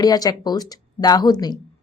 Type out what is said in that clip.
Checkpost દાહોદની.